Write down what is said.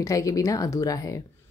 मिठाई के बिना अधूरा है।